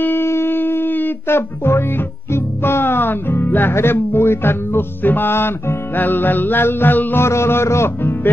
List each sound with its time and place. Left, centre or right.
0.0 s music: left
7.2 s a man's voice: left